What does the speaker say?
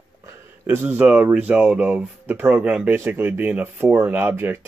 This is a result of the program basically being a foreign object.